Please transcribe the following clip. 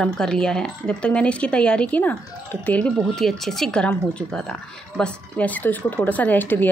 कर लिया है। जब तक मैंने इसकी तैयारी की ना तो तेल भी बहुत ही अच्छे से गर्म हो चुका था। बस वैसे तो इसको थोड़ा सा रेस्ट दिया।